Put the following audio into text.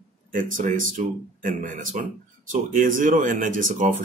X raised to n minus 1. So a0 nh is a coefficient.